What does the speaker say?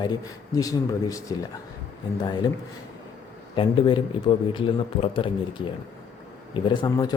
കാര്യം ജിഷിനും പ്രതീക്ഷിച്ചില്ല. എന്തായാലും രണ്ടുപേരും ഇപ്പോൾ വീട്ടിൽ നിന്ന് പുറത്തിറങ്ങിയിരിക്കുകയാണ്. ഇവരെ സംബന്ധിച്ചിടത്തോളം.